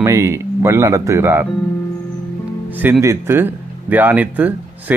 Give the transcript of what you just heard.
நம்மை வழிநடத்துகிறார். சிந்தித்து தியானித்து.